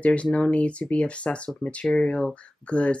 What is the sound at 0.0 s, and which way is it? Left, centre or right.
Speech, left.